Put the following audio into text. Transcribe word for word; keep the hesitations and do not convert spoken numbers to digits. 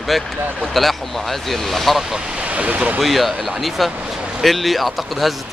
والتلاحم مع هذه الحركة الإضرابية العنيفة اللي أعتقد هزت.